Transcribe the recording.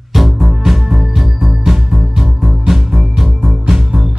(no speech)